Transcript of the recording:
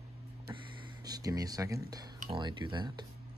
Just give me a second while I do that.